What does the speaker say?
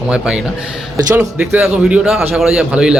সময় পাই না। তো চলো দেখতে থাকো ভিডিওটা, আশা করা যায় ভালোই লাগবে।